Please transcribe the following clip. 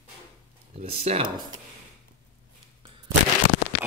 In the South.